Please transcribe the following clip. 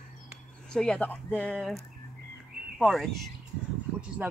So yeah, the borage, which is lovely.